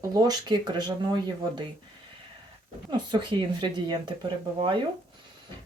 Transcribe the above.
Ложки крижаної води. Ну, сухі інгредієнти перебиваю.